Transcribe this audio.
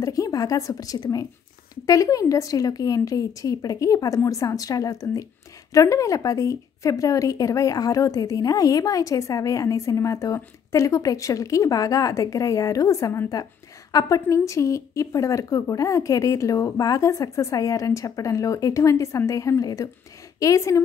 అందరికీ బాగా సుపరిచితమే. తెలుగు ఇండస్ట్రీలోకి ఎంట్రీ ఇచ్చి ఇప్పటికీ 13 సంవత్సరాలు అవుతుంది. 2010 ఫిబ్రవరి 26వ తేదీన ఏ మాయ చేసావే అనే సినిమాతో తెలుగు ప్రేక్షకులకి బాగా దగ్గరయ్యారు సమంత. అప్పటి నుంచి ఇప్పటి వరకు కూడా కెరీర్లో బాగా సక్సెస్ అయ్యారని చెప్పడంలో ఎటువంటి సందేహం లేదు. ఏ సినిమా